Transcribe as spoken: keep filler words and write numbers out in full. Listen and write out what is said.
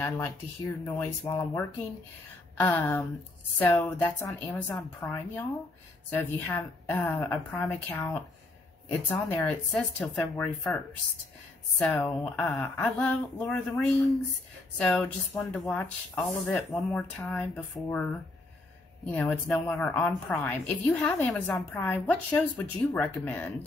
I like to hear noise while I'm working. Um, so that's on Amazon Prime, y'all. So if you have uh, a Prime account, it's on there. It says till February first. So uh, I love Lord of the Rings. So just wanted to watch all of it one more time before, you know, it's no longer on Prime. If you have Amazon Prime, what shows would you recommend?